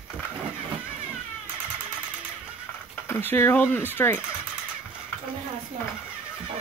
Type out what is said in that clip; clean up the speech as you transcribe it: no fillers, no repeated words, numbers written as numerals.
Make sure you're holding it straight. Tell me how I smell.